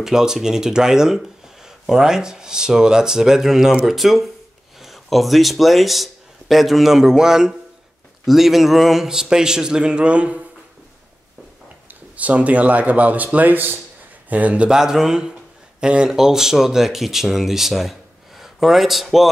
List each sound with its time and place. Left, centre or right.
0.0 s speech: centre
12.2 s a man's voice: right
14.7 s speech: centre